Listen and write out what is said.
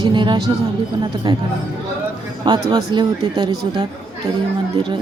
निराशा झाली, पण आता काय करणार. 5 वाजले होते तरीसुद्धा, तरी मंदिर.